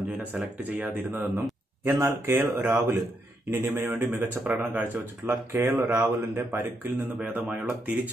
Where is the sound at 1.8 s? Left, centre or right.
Right.